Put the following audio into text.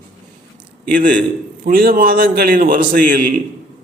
இது புனித மாதங்களின் வரிசையில்.